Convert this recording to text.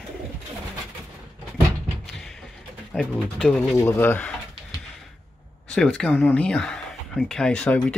Maybe we'll do a little of a see what's going on here. Okay, so we